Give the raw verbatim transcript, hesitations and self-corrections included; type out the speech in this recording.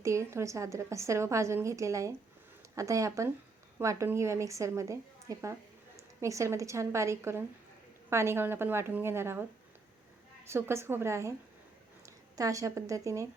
तीळ, थोडंसं अद्रक असं सर्व भाजून घेतलेलं आहे. आता हे आपण वाटून घेऊया मिक्सरमध्ये. हे पहा, मिक्सरमध्ये छान बारीक करून पाणी घालून आपण वाटून घेणार आहोत. सुकंच खोबरं आहे. तर अशा पद्धतीने.